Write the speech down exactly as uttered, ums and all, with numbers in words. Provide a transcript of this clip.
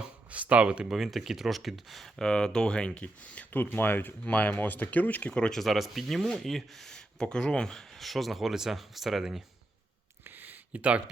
Ставити, бо він такий трошки е, довгенький. Тут мають, маємо ось такі ручки. Коротше, зараз підніму і покажу вам, що знаходиться всередині. І так,